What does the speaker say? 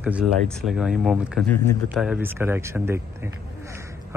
Lights लगवाई, मोहम्मद का मैंने बताया, अभी इसका रिएक्शन देखते हैं।